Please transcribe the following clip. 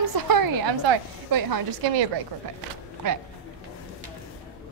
I'm sorry. I'm sorry. Wait, hold on. Just give me a break real quick. Okay.